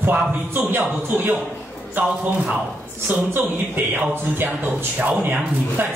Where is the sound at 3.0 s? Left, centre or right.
Right.